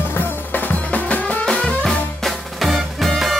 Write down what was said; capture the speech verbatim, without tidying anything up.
(no speech)